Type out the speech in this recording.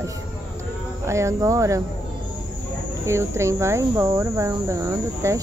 Aí agora o trem vai embora, vai andando até